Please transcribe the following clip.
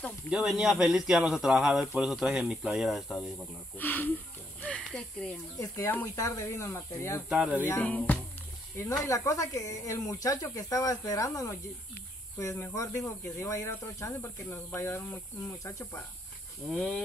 Yo venía feliz que íbamos a trabajar hoy, por eso traje mi playera esta vez, manga corta. ¿Qué crean? Es que ya muy tarde vino el material. Muy tarde vino. Y no, y la cosa que el muchacho que estaba esperándonos, pues mejor dijo que se iba a ir a otro chance porque nos va a ayudar un muchacho para...